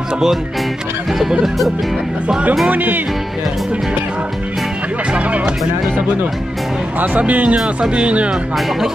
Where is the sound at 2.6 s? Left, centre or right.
Right.